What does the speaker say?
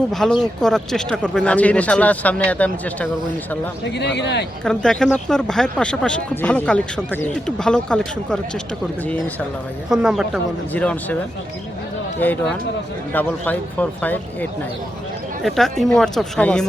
ভালো করার চেষ্টা করবেন। আমি বলছি। আচ্ছা, ইনশাল্লাহ সামনে এতে আমি চেষ্টা করবো ইনশাল্লাহ। কারণ দেখেন আপনার ভাইয়ের পাশাপাশি খুব ভালো কালেকশন থাকে, একটু ভালো কালেকশন করার চেষ্টা করবেন। জি ইনশাল্লাহ ভাইয়া। ফোন নাম্বারটা বলেন। 01781554589। এটা ইমো হোয়াটসঅ্যাপ সব আছে।